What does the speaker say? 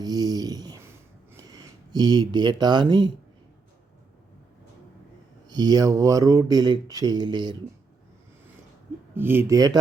ఈ డేటాని ఎవరూ డిలీట్ చేయలేరు. ఈ డేటా.